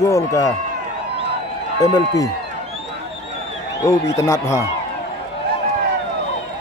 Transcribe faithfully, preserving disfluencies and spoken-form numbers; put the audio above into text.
Gol ka M L P. Oh, bi tenat ha.